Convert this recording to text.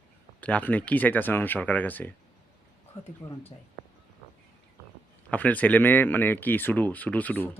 তো আপনি কি চাইতেছেন এখন সরকারের কাছে? ক্ষতিপূরণ চাই। আপনার ছেলে মেয়ে মানে কি শুধু শুধু শুধু?